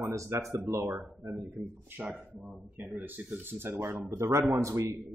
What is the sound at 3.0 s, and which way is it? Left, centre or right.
Speech, right.